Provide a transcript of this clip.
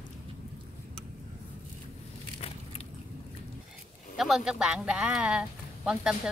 Cảm ơn các bạn đã quan tâm theo.